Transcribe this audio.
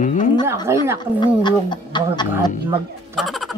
Na ako'y nakabulog. Kahit mag.